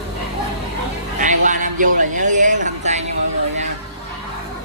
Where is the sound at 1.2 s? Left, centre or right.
Right.